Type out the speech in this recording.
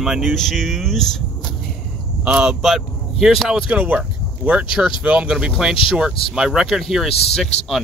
My new shoes. But here's how it's gonna work. We're at Churchville. I'm gonna be playing shorts. My record here is 6 under.